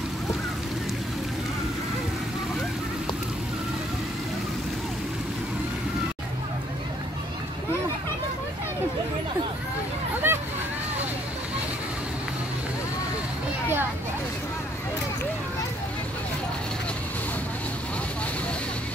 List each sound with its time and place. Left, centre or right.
10.2 s hubbub: right